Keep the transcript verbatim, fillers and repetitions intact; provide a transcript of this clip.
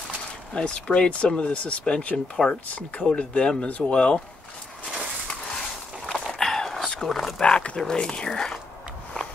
I sprayed some of the suspension parts and coated them as well. Let's go to the back of the rig here.